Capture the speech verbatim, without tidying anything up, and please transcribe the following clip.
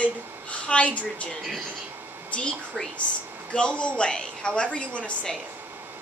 Hydrogen decrease, go away, however you want to say it.